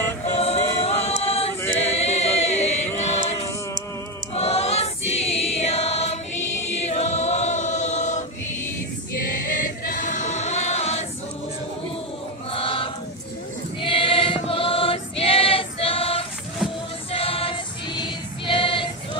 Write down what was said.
И Сына и Святаго Духа.